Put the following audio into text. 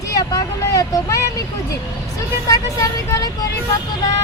পাগল হইয়া তোমায় আমি খুঁজি, সুখে থাকো স্বামী ঘরে করি প্রার্থনা।